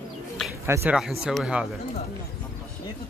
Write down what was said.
هسه راح نسوي هذا.